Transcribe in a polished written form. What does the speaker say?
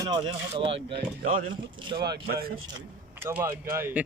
هنا، اقعد هنا، حط. طبعا جاي. اقعد هنا، حط. ما طبعا جاي. تخافش حبيبي. طبعا جاي.